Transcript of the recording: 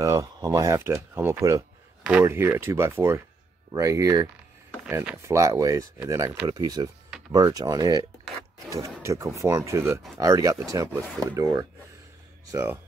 So I might have to, I'm gonna put a board here, a 2x4 right here, and flatways, and then I can put a piece of birch on it to conform to the, I already got the templates for the door. So.